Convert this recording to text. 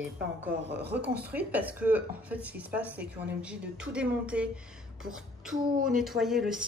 N'est pas encore reconstruite parce que en fait ce qui se passe, c'est qu'on est obligé de tout démonter pour tout nettoyer le